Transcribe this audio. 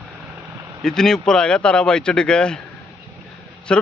इतनी ऊपर आएगा तारा भाई चढ़ के।